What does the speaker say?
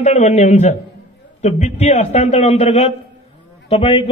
भन्ने हुन्छ। त्यो वित्तीय हस्तान्तरण अन्तर्गत तपाईको।